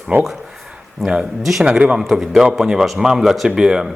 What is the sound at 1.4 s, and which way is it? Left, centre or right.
Speech, centre.